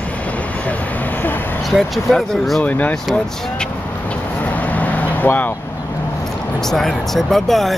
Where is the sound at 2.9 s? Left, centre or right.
Centre.